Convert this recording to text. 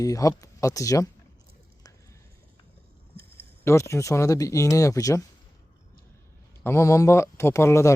Hap atacağım. 4 gün sonra da bir iğne yapacağım. Ama mamba toparladı.